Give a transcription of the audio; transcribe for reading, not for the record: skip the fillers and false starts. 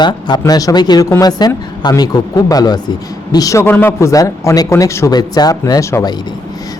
আপনারা সবাই কীরকম আছেন? আমি খুব খুব ভালো আছি। বিশ্বকর্মা পূজার অনেক অনেক শুভেচ্ছা আপনারা সবাই।